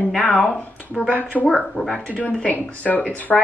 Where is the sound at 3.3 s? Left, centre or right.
Centre.